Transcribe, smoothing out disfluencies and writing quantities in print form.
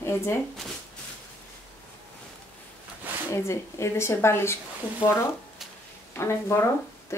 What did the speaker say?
এই যে এই দেশের বালিশ খুব বড়, অনেক বড়। তো।